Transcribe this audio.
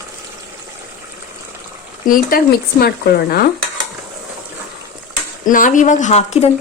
ನೀಟಾಗಿ ಮಿಕ್ಸ್ ಮಾಡ್ಕೊಳ್ಳೋಣ. ನಾವಿವಾಗ ಹಾಕಿದಂಥ.